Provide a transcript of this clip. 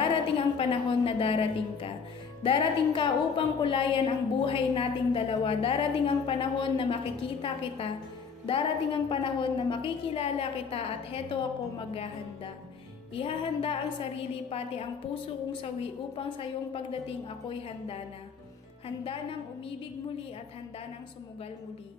Darating ang panahon na darating ka. Darating ka upang kulayan ang buhay nating dalawa. Darating ang panahon na makikita kita. Darating ang panahon na makikilala kita at heto ako maghahanda. Ihahanda ang sarili pati ang puso kong sawi upang sa iyong pagdating ako'y handa na. Handa nang umibig muli at handa nang sumugal muli.